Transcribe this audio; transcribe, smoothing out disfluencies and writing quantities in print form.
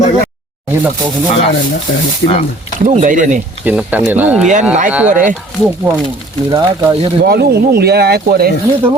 เห็นหลักโตของลูกนั่นนะกินนั่น ลุงใดเดี๋ยวนี้ กินน้ำกันนี่ละ ลุงเหรียญหลายกว่าเด้ ลูกพวงนี่ละก็เฮ็ด บ่ลุงเหรียญหลายกว่าเด้ นี่แต่